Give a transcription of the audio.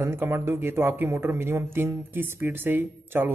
Run command दोगे तो आपकी मोटर मिनिमम 3 की स्पीड से ही चालू।